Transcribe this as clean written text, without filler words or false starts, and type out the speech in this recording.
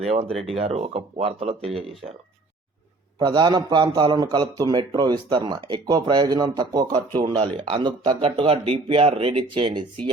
రేవంత్ రెడ్డి గారు ఒక వార్తలో తెలియజేశారు. ప్రధాన ప్రాంతాలను కలుపుతూ మెట్రో విస్తరణ, ఎక్కువ ప్రయోజనం, తక్కువ ఖర్చు ఉండాలి. అందుకు తగ్గట్టుగా డిపిఆర్ రెడీ చేయండి.